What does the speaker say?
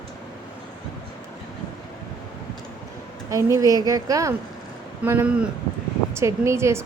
అవన్నీ వేగాక మనం చట్నీ.